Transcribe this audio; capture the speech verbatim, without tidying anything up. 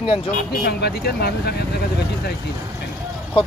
আনছো? আপনি সাংবাদিকের মানুষ, আমি আপনার কাছে বেশি চাইছি না। কত?